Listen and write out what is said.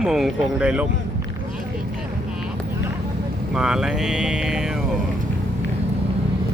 มงคงได้ล่ม มาแล้ว